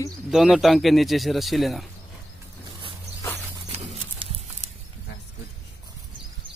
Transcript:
दोनों टांग के नीचे से रस्सी लेना।